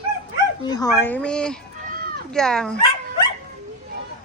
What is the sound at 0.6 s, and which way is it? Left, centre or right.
Speech, centre.